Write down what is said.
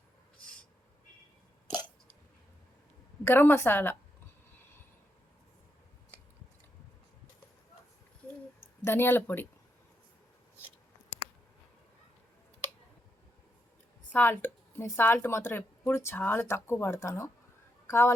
గరం మసాలా, ధనియాల పొడి, సాల్ట్. నేను సాల్ట్ మాత్రం ఎప్పుడు చాలా తక్కువ వాడతాను. కావాలి.